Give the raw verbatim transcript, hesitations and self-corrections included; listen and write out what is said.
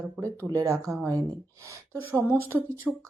করে তুলে রাখা হয়নি। তো সমস্ত কিছু।